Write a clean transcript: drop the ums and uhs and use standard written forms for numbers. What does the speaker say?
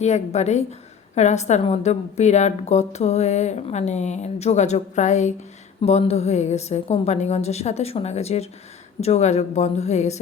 একবারেই রাস্তার মধ্যে বিরাট গর্ত হয়ে মানে যোগাযোগ প্রায় বন্ধ হয়ে গেছে। কোম্পানিগঞ্জের সাথে সোনাগাজীর যোগাযোগ বন্ধ হয়ে গেছে।